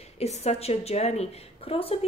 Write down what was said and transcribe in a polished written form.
Is such a journey. Could also be